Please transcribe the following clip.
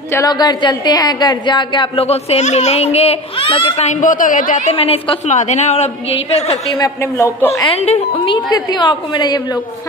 चलो घर चलते हैं, घर जाके आप लोगों से मिलेंगे। बाकी टाइम बहुत हो गया, जाते मैंने इसको सुला देना। और अब यहीं पे करती हूँ मैं अपने व्लॉग को एंड। उम्मीद करती हूँ आपको मेरा ये व्लॉग।